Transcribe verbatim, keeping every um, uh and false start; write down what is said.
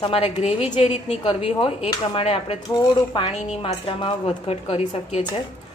તમારે ગ્રેવી જે રીતની કરવી હોય એ પ્રમાણે આપણે થોડું પાણીની માત્રામાં વધઘટ કરી શકીએ છીએ.